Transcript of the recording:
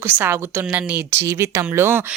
సాగుతున్న నీ జీవితంలో.